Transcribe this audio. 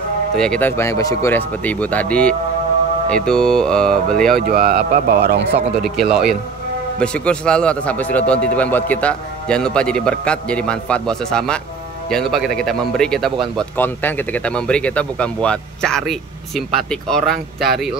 Tuh ya, kita harus banyak bersyukur ya, seperti ibu tadi itu beliau jual apa, bawa rongsok untuk dikiloin. Bersyukur selalu atas apa yang sudah Tuhan titipkan buat kita. Jangan lupa jadi berkat, jadi manfaat buat sesama. Jangan lupa kita memberi, kita bukan buat konten, kita memberi, kita bukan buat cari simpatik orang, cari.